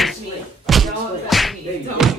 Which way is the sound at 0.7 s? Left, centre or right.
Centre.